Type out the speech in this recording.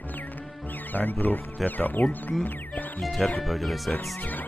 Steinbruch, der da unten. Militärgebäude besetzt.